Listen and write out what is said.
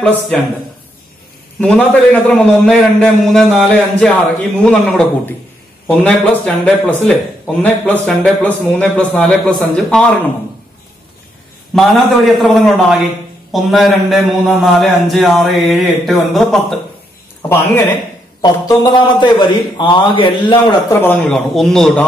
Plus 2. മൂന്നാമത്തെ line എത്ര വന്നു? 1 2 3 4 5 6. ഈ മൂന്നെണ്ണം കൂടെ കൂട്ടി 1 പ്ലസ് 2 പ്ലസ് അല്ലേ, 1 പ്ലസ് 2 പ്ലസ് 3 plus 4 plus 5, 6 എണ്ണം വന്നു. നാലാമത്തെ വരി എത്ര പദങ്ങളുണ്ട് ആകെ? 1 2 3 4 5 6 7 8 9 10. അപ്പൊ അങ്ങനെ 19-ാമത്തെ വരിയിൽ ആകെ എല്ലാം കൂടെ എത്ര പദങ്ങൾ കാണും? 1 തൊട്ട്.